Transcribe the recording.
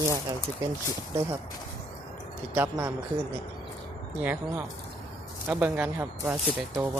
เหยื่อก็สิเป็นเขียดเด้อครับ ที่จับมาเมื่อคืนนี้ เหยื่อของเรา มาเบิ่งกันครับว่าสิได้โตบ่